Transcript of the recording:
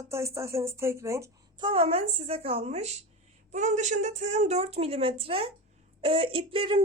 Hatta isterseniz tek renk. Tamamen size kalmış. Bunun dışında tığım 4 mm. İplerim